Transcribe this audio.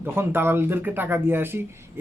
তখন দালালদেরকে টাকা দিয়ে আসি।